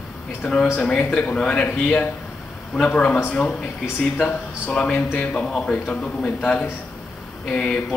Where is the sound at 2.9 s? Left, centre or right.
Centre.